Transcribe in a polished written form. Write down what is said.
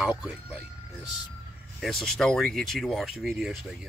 All clickbait. It's a story to get you to watch the video so they get.